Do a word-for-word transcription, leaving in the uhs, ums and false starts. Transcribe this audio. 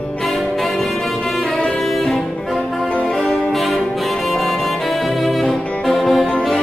(no speech)